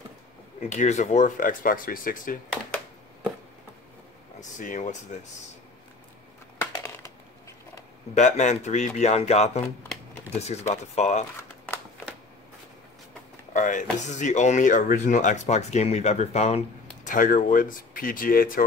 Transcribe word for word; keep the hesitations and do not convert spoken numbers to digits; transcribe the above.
Gears of War for Xbox three sixty. Let's see, what's this? Batman three Beyond Gotham. The disc is about to fall out. Alright, this is the only original Xbox game we've ever found. Tiger Woods, P G A Tour.